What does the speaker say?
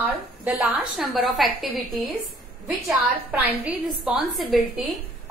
Are the large number of activities which are primary responsibility.